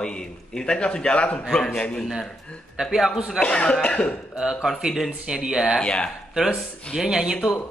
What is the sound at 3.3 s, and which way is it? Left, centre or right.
Speech, left.